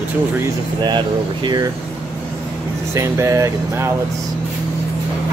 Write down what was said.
The tools we're using for that are over here. It's the sandbag and the mallets.